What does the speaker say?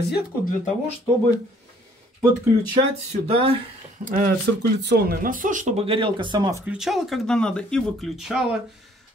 Розетку для того, чтобы подключать сюда циркуляционный насос, чтобы горелка сама включала, когда надо, и выключала.